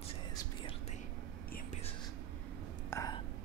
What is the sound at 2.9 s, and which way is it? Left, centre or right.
Whispering, centre.